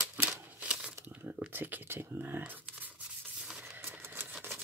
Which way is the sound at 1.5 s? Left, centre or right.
Right.